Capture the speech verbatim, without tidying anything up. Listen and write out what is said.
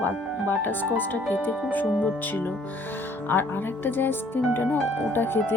বাটারস্কচটা খেতে খুব সুন্দর ছিল। আর আরেকটা যে আইসক্রিমটা না, ওটা খেতে।